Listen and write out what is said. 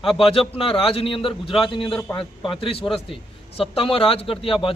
આ ભાજપના રાજની અંદર ગુજરાતની અંદર 35 વર્ષથી સત્તામાં રાજ કરતી આ ભાજપ.